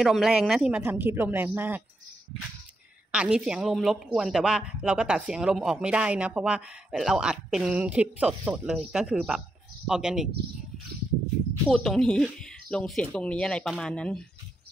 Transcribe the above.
ลมแรงนะที่มาทำคลิปลมแรงมาก อาจมีเสียงลมรบกวน แต่ว่าเราก็ตัดเสียงลมออกไม่ได้นะ เพราะว่าเราอัดเป็นคลิปสดๆเลยก็คือแบบออร์แกนิก พูดตรงนี้ ลงเสียงตรงนี้อะไรประมาณนั้น